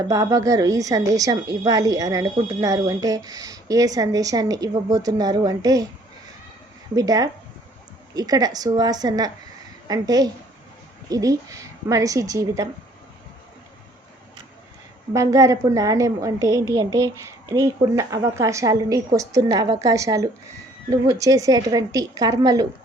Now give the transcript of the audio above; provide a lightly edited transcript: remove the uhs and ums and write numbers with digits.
బాబాగారు ఈ సందేశం ఇవ్వాలి అని అనుకుంటున్నారు అంటే ఏ సందేశాన్ని ఇవ్వబోతున్నారు అంటే, బిడ్డ ఇక్కడ సువాసన అంటే ఇది మనిషి జీవితం. బంగారపు నాణ్యం అంటే ఏంటి అంటే నీకున్న అవకాశాలు, నీకు వస్తున్న అవకాశాలు, నువ్వు చేసేటువంటి కర్మలు.